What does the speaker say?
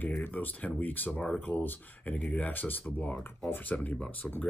You can get those 10 weeks of articles and you can get access to the blog, all for 17 bucks. So congrats.